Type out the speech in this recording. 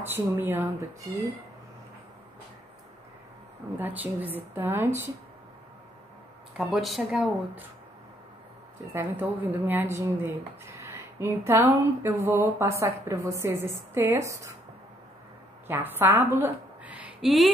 Gatinho miando aqui. Um gatinho visitante. Acabou de chegar outro. Vocês devem estar ouvindo o miadinho dele. Então, eu vou passar aqui para vocês esse texto, que é a fábula. E